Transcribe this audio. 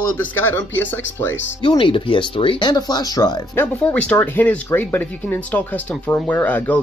This guide on PSXPlace. You'll need a PS3 and a flash drive. Now before we start, HIN is great, but if you can install custom firmware, go